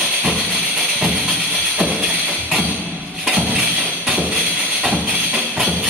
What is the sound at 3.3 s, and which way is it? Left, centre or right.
Music, right.